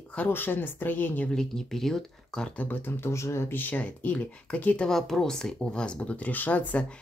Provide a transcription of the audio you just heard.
Хорошее настроение в летний период, карта об этом тоже обещает. Или какие-то вопросы у вас будут решаться.